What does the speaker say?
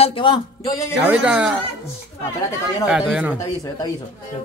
El que va. Yo. Ahorita. Ah, espérate, todavía no, yo te aviso, yo te aviso.